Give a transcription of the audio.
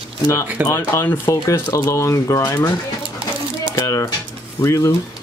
Not unfocused Alolan Grimer. Got a Riolu.